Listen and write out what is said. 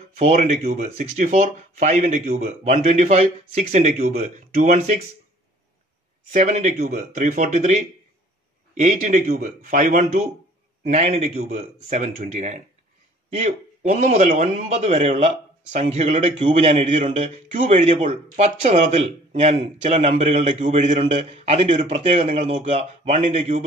4-ന്റെ cube 64, 5-ന്റെ cube 125, 6-ന്റെ cube 216, 7-ന്റെ cube 343, 8-ന്റെ cube 512, 9-ന്റെ cube 729. ഈ 1 മുതൽ 9 വരെയുള്ള സംഖ്യകളുടെ ക്യൂബ് ഞാൻ എഴുതിയിട്ടുണ്ട്. ക്യൂബ് എഴുതിയപ്പോൾ പച്ച നിറത്തിൽ ഞാൻ ചില നമ്പറുകളുടെ ക്യൂബ് എഴുതിയിട്ടുണ്ട്. അതിന്റെ ഒരു പ്രത്യേകത നിങ്ങൾ നോക്കുക. 1-ന്റെ ക്യൂബ്.